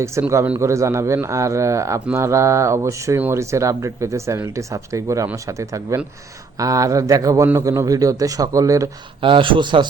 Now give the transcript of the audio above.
দেখছেন কমেন্ট করে জানাবেন। আর আপনারা অবশ্যই মরিচের আপডেট পেতে চ্যানেলটি সাবস্ক্রাইব করে আমার সাথে থাকবেন। আর দেখাবো অন্য কোনো ভিডিওতে। সকলের সুস্বাস্থ্য।